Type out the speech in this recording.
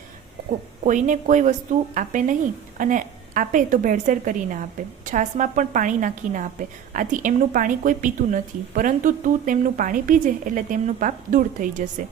કોઈને કોઈ વસ્તુ આપે નહીં અને આપે તો ભેળસેળ કરીને આપે, છાશમાં પણ પાણી નાખીને આપે. આથી એમનું પાણી કોઈ પીતું નથી, પરંતુ તું તેમનું પાણી પીજે એટલે તેમનું પાપ દૂર થઈ જશે.